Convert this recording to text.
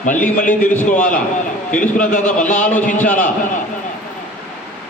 మళ్ళీ మళ్ళీ తెలుసుకోవాలా, తెలుసుకున్న తర్వాత మళ్ళీ ఆలోచించాలా.